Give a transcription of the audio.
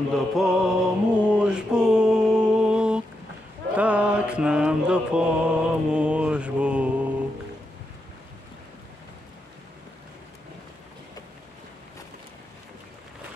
Dopomóż Bóg, tak nam dopomóż Bóg.